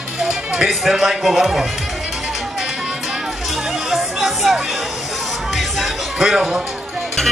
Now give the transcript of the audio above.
Bir isteyen Mayko var mı? Buyur abla.